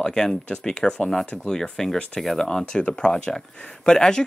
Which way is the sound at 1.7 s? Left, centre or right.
Centre.